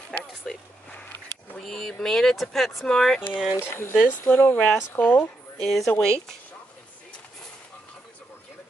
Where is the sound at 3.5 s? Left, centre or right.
Left.